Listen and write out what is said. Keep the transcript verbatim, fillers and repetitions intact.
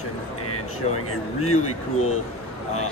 And showing a really cool uh,